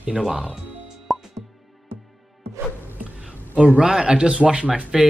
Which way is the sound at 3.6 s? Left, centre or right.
Centre.